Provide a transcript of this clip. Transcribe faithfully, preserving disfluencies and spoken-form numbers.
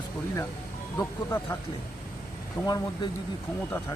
করি না। দক্ষতা থাকলে, তোমার মধ্যে যদি ক্ষমতা থাকে।